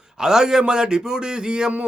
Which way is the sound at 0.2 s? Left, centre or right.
Centre.